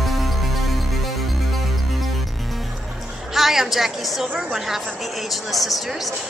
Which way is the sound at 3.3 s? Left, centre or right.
Centre.